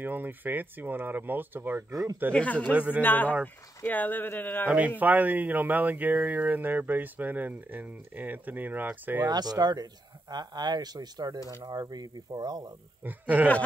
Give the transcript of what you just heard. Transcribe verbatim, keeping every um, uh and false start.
The only fancy one out of most of our group that Yeah, isn't living in an not, R V. Yeah, living in an R V. I mean, finally, you know, Mel and Gary are in their basement, and, and Anthony and Roxanne. Well, I started. I, I actually started an R V before all of them.